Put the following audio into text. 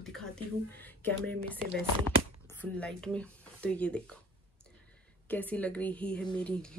दिखाती हूँ कैमरे में से वैसे फुल लाइट में। तो ये देखो कैसी लग रही है मेरी।